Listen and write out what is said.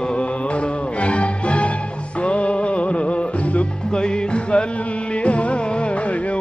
خسارة تبقى يخليها.